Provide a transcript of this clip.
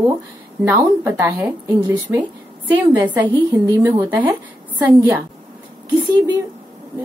Noun पता है English में, सेम वैसा ही हिंदी में होता है संज्ञा। किसी भी